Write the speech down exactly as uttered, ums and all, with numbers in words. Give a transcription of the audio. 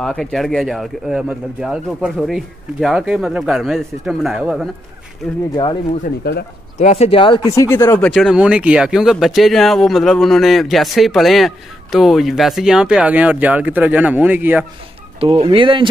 आके चढ़ गया जाल के, मतलब जाल के ऊपर, सॉरी जाल के मतलब घर में सिस्टम बनाया हुआ था ना, इसलिए जाल ही मुंह से निकल रहा। तो ऐसे जाल किसी की तरफ बच्चों ने मुंह नहीं किया, क्योंकि बच्चे जो हैं वो मतलब उन्होंने जैसे ही पले हैं तो वैसे यहाँ पे आ गए हैं और जाल की तरफ जो है ना मुंह नहीं किया। तो उम्मीद है।